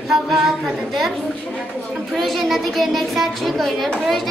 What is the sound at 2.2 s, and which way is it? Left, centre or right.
A woman's voice, centre.